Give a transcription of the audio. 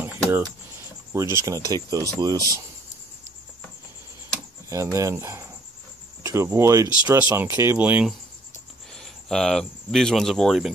Here, we're just going to take those loose. And then to avoid stress on cabling, these ones have already been